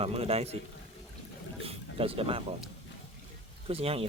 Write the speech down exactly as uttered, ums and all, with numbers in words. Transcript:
มื้อใดสิเจ้าสิได้มาบ่คือสิยังอีก